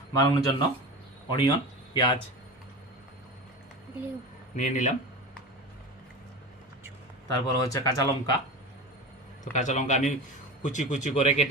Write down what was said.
বানানোর জন্য অনিয়ন, পেঁয়াজ নিয়ে নিলাম। তারপর হচ্ছে কাঁচা লঙ্কা। তো কাঁচা লঙ্কা আমি কুচি কুচি করে কেটে।